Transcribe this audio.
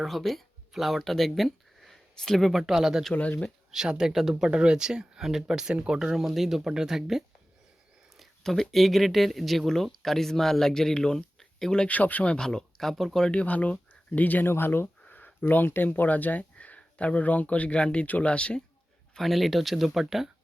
হবে। ফ্লাওয়ারটা দেখবেন, স্লিভের পার্টটা আলাদা চলে আসবে। সাথে একটা দোপাট্টা রয়েছে, 100% কটনের মধ্যেই দোপাট্টা থাকবে। তবে এই গ্রেডের যেগুলো charisma luxury loan, এগুলো সবসময় ভালো, কাপড় কোয়ালিটিও ভালো, ডিজাইনও ভালো, লং টাইম পরা যায়, তারপর রং কস গ্যারান্টি চলে আসে। ফাইনালি এটা হচ্ছে দোপাট্টা।